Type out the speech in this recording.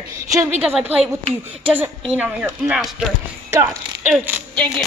Just because I play with you doesn't mean I'm your master. God, dang it.